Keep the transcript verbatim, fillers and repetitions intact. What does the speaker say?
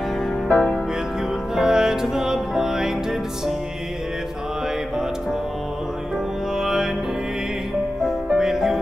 Will you let the blinded see if I but call your name? Will you